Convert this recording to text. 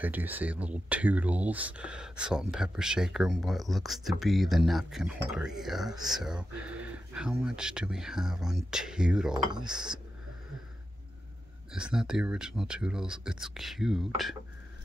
I do see little Toodles, salt and pepper shaker, and what looks to be the napkin holder. Yeah, so how much do we have on Toodles? Isn't that the original Toodles? It's cute.